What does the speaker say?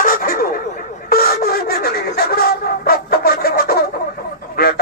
ছিল, তোরা গুলিতে দিলি, দেখো রক্ত পড়ছে কত। বেটা।